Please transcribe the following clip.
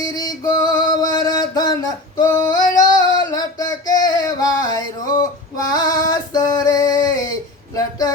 ગોવર્ધન તોડો લટકે વાયરો વાસ રે. લટકે.